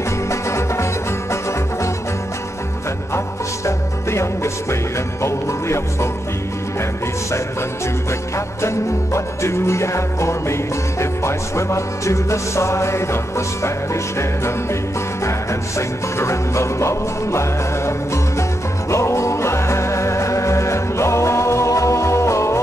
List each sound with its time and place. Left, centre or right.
0.3 s music: left
3.6 s music: left
8.6 s music: left
16.2 s music: left